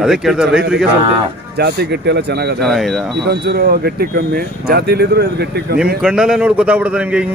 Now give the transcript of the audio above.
ಅದೇ ಕೇಳ್ತಾರೆ ರೈತರಿಗೆ ಸ್ವಲ್ಪ. ಜಾತಿ ಗಟ್ಟಿ ಎಲ್ಲ ಚೆನ್ನಾಗದೆ. ಚೆನ್ನಾಗಿದೆ. ಇದೊಂಚೂರು ಗಟ್ಟಿ ಕಮ್ಮಿ, ಜಾತಿಲಿದ್ರು ಇದು ಗಟ್ಟಿ ಕಮ್ಮಿ. ನಿಮ್ ಕಣ್ಣಲ್ಲೇ ನೋಡಿ ಗೊತ್ತಾಗ್ಬಿಡುತ್ತೆ ನಿಮ್ಗೆ.